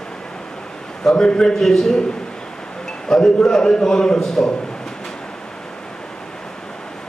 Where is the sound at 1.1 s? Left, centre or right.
Centre.